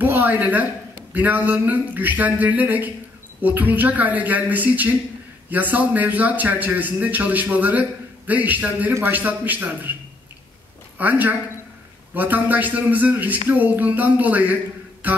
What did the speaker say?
Bu aileler binalarının güçlendirilerek oturulacak hale gelmesi için yasal mevzuat çerçevesinde çalışmaları ve işlemleri başlatmışlardır. Ancak vatandaşlarımızın riskli olduğundan dolayı